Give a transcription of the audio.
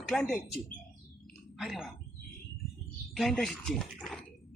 Client আসছে। আরে বাবা, ক্লায়েন্ট আসছে।